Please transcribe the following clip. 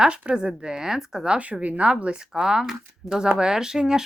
Наш президент сказав, що війна близька до завершення.